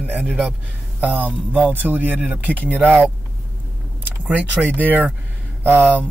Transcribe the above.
Ended up, volatility ended up kicking it out. Great trade there.